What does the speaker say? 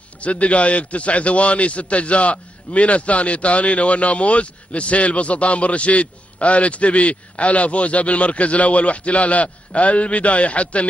6 دقائق 9 ثواني 6 أجزاء من الثانية. تهانينا والناموس للسهيل بن سلطان بن رشيد الاجتبي على فوزها بالمركز الأول واحتلالها البداية حتى.